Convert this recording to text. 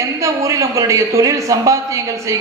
எந்த ஊரில் உங்களுடைய தொழில் சம்பாத்தியங்கள்.